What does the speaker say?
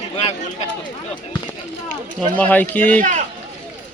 লম্বা high kick.